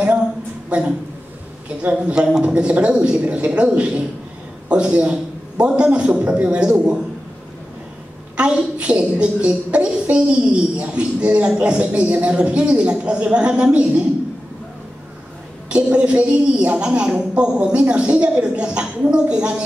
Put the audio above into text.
Bueno, que todo el mundo sabemos por qué se produce, pero se produce. O sea, votan a su propio verdugo. Hay gente que preferiría, gente de la clase media, me refiero, y de la clase baja también, ¿eh? Que preferiría ganar un poco menos ella, pero que haya uno que gane.